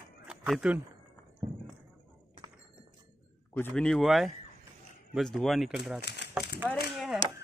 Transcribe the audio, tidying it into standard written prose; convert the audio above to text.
हेतून कुछ भी नहीं हुआ है, बस धुआं निकल रहा था। अरे ये है।